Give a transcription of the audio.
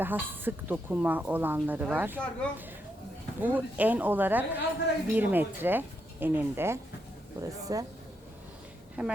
Daha sık dokuma olanları var. Bu en olarak 1 metre eninde burası. Hemen.